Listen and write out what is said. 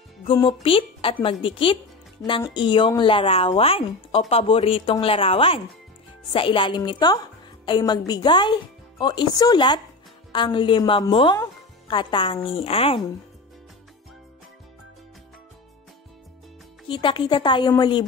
Gumupit at magdikit ng iyong larawan o paboritong larawan. Sa ilalim nito ay magbigay o isulat ang lima mong katangian. Kita-kita tayo muli.